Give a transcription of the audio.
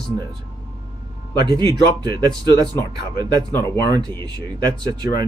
Isn't it? Like if you dropped it, that's not covered. That's not a warranty issue. That's at your own